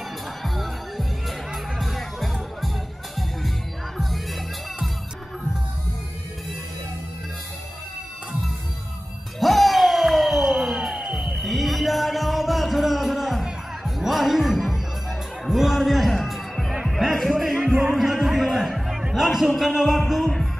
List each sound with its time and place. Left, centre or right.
0.4 s music: centre
4.0 s music: centre
9.4 s music: centre
11.2 s music: centre
17.6 s music: centre
17.9 s music: centre